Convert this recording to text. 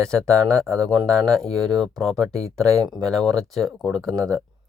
ദേശത്താണ്. അതുകൊണ്ടാണ് ഈ ഒരു പ്രോപ്പർട്ടി ഇത്രയും വില കുറച്ച് കൊടുക്കുന്നത്.